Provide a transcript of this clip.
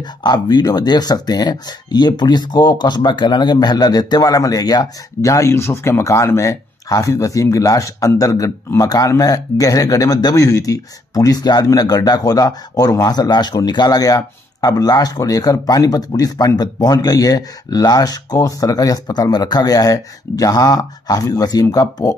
आप वीडियो में देख सकते हैं, ये पुलिस को कस्बा कैलाना के महल्ला रेतेवाला में ले गया, जहां यूसुफ के मकान में हाफिज वसीम की लाश अंदर मकान में गहरे गड्ढे में दबी हुई थी। पुलिस के आदमी ने गड्ढा खोदा और वहां से लाश को निकाला गया। अब लाश को लेकर पानीपत पुलिस पानीपत पहुंच गई है। लाश को सरकारी अस्पताल में रखा गया है, जहां हाफिज वसीम का।